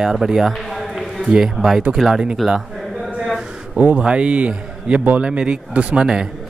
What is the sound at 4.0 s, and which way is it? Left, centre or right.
Speech, right.